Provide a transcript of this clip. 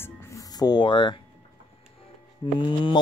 For